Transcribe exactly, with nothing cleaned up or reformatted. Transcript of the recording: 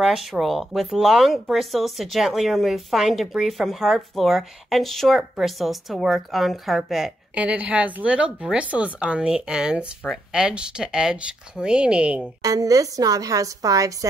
Brush roll with long bristles to gently remove fine debris from hard floor and short bristles to work on carpet. And it has little bristles on the ends for edge-to-edge cleaning. And this knob has five